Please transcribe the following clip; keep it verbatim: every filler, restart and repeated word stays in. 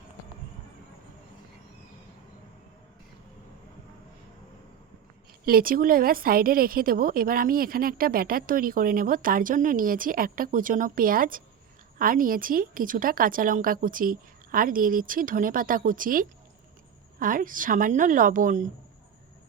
লেচিগুলো এবার সাইডে রেখে দেবো। এবার আমি এখানে একটা ব্যাটার তৈরি করে নেব। তার জন্য নিয়েছি একটা কুচনো পেঁয়াজ, আর নিয়েছি কিছুটা কাঁচা লঙ্কা কুচি, আর দিয়ে দিচ্ছি ধনে পাতা কুচি আর সামান্য লবণ।